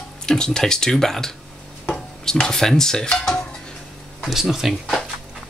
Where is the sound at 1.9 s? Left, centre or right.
Centre.